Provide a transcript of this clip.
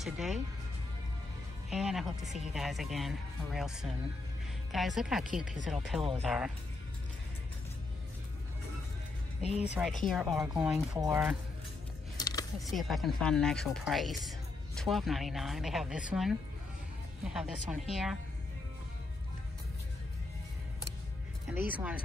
Today, and I hope to see you guys again real soon. Guys, look how cute these little pillows are. These right here are going for, let's see if I can find an actual price, $12.99. They have this one. They have this one here. And these ones